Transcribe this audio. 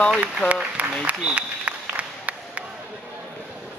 一颗没进。